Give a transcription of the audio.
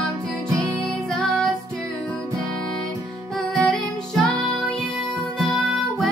To Jesus today. Let him show you the way.